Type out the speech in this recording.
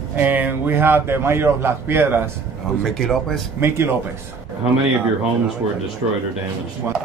And we have the mayor of Las Piedras, Mickey Lopez. Mickey Lopez. How many of your homes were destroyed or damaged?